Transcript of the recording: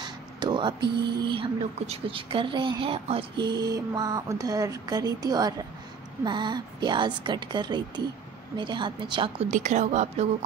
तो अभी हम लोग कुछ कुछ कर रहे हैं और ये माँ उधर कर रही थी और मैं प्याज कट कर रही थी। मेरे हाथ में चाकू दिख रहा होगा आप लोगों को।